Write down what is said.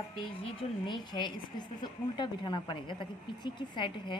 पे ये जो नेक है इसको इस तरह से उल्टा बिठाना पड़ेगा ताकि पीछे की साइड है।